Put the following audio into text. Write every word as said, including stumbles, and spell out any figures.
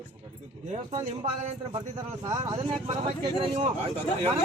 ದೇವಸ್ಥಾನ ಹಿಂಭಾಗನೇ ಅಂತ ಬರ್ತಿದ್ದಾರಲ್ಲ ಸರ್, ಅದನ್ನ ಯಾಕೆ ಮರ ಹಾಕ್ತಿದ್ದೀರಾ ನೀವು? ಆಯ್ತು, ಅದನ್ನ.